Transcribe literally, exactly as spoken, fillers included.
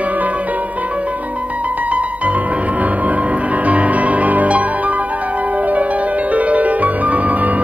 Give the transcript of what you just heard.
(no speech)